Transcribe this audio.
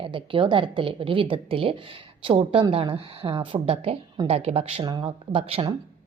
ഏതൊക്കെയോ തരത്തിൽ ഒരു വിധത്തിൽ ചോട്ടു എന്താണ് ഫുഡൊക്കെ ഉണ്ടാക്കി ഭക്ഷണം.